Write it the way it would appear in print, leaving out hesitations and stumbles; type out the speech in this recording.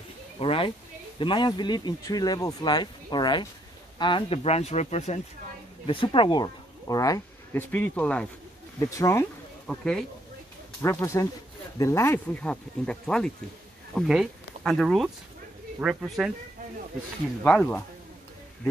All right? The Mayans believe in three levels of life, all right? And the branch represents the supraworld, all right? The spiritual life. The trunk, okay, represents the life we have in the actuality, okay? And the roots represent the Xibalba.